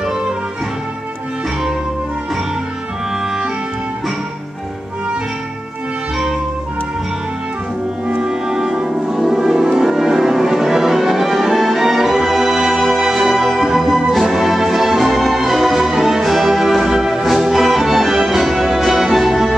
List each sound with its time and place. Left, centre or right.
8.1 s music: right
12.7 s music: centre